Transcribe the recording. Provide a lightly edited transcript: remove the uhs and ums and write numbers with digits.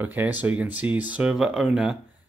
Okay, so you can see server owner.